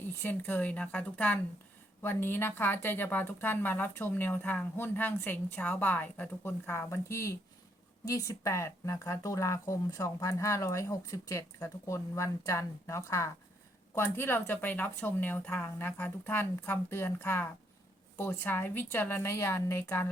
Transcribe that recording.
อีกเช่นเคยนะคะ ทุกท่าน วันนี้นะคะใจจะพาทุกท่านมารับชมแนวทางหุ้นห้างเสงเช้าบ่ายค่ะทุกคนค่ะวันที่ 28 นะคะ ตุลาคม 2567 ค่ะทุกคนวันจันทร์เนาะค่ะ ก่อนที่เราจะไปรับชมแนวทางนะคะ ทุกท่านคำเตือนค่ะ โปรดใช้วิจารณญาณในการ